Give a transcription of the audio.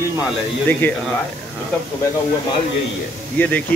यही माल है, ये देखिए, हाँ, सब सुबह का हुआ माल यही है। ये देखिए।